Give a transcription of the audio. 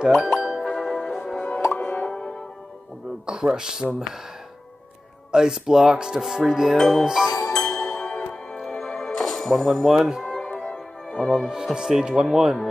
That. We'll go crush some ice blocks to free the animals. 1-1-1. On stage 1-1.